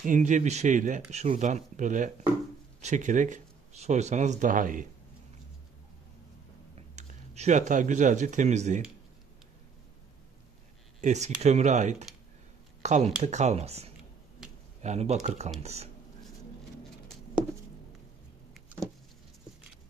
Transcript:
İnce bir şeyle şuradan böyle çekerek soysanız daha iyi. Şu yatağı güzelce temizleyin. Eski kömüre ait kalıntı kalmasın. Yani bakır kalıntısı.